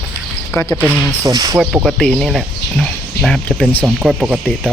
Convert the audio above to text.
ก็จะเป็นสวนกล้วยปกตินี่แหละเนาะนะครับ จะเป็นสวนกล้วยปกติแต่